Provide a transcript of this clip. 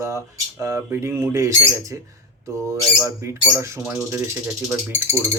Breeding মুডে এসে গেছে। তো এবার বিট করার সময় ওদের এসে গেছে, এবার বিট করবে।